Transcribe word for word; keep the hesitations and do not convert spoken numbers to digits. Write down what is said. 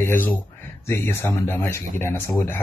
Ya zo zai iya samun dama ya shiga gidana saboda.